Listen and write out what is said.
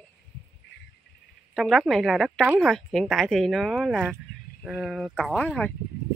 Trong đất này là đất trống thôi, hiện tại thì nó là cỏ thôi.